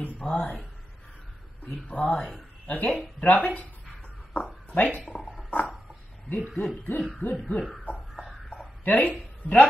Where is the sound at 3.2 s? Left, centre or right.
Left.